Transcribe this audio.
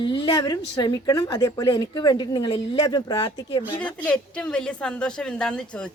എല്ലാവരും ശ്രമിക്കണം. അതേപോലെ എനിക്ക് വേണ്ടിയിട്ട് നിങ്ങൾ എല്ലാവരും പ്രാർത്ഥിക്കുകയും. ജീവിതത്തിലെ ഏറ്റവും വലിയ സന്തോഷം എന്താണെന്ന് ചോദിച്ചാൽ